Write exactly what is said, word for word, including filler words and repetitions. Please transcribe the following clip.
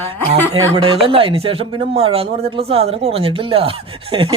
ആ, എവിടേതല്ല, അതിന് ശേഷം പിന്നെ മഴ എന്ന് പറഞ്ഞിട്ടുള്ള സാധനം കുറഞ്ഞിട്ടില്ല.